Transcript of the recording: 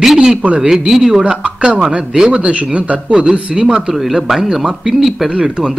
டிடியை போலவே டிடியோட அக்காவான தேவதர்ஷினியும் தற்போது சினிமா துறையில பயங்கரமா பின்னி பெடல் எடுத்து வந்து.